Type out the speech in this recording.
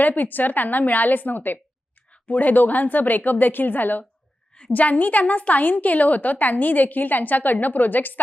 Picture त्यांना मिळालेच नव्हते. पुढे दोघांचं ब्रेकअप देखील झालं. ज्यांनी त्यांना साईन केलं होतं त्यांनी देखील त्यांच्याकडनं प्रोजेक्ट.